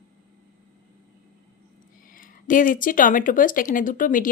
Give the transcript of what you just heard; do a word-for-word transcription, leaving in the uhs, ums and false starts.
দিয়ে দিচ্ছি tomato paste. এখানে দুটো মিডিয়াম।